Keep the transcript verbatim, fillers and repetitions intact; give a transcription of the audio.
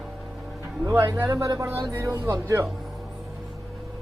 ഇന്ന് വൈകുന്നേരം വരെ പണിതാലും തീരുമെന്ന് സംശയമോ?